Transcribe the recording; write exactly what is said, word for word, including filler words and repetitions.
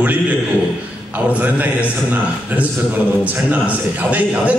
ಉಳಿಬೇಕು, ಅವ್ರ ತಂದೆ ತಾಯಿ ಹೆಸರನ್ನ ಗಳಿಸ್ಬೇಕು ಅನ್ನೋದು ಒಂದು ಸಣ್ಣ ಆಸೆ. ಯಾವುದೇ ಯಾವುದೇ.